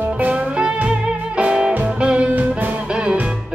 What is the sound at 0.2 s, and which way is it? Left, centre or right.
Music, right.